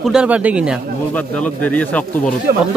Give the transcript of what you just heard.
কোনটাৰ birthday কিনা? মোৰ birthday অলপ দেৰি আছে, অক্টোবৰত।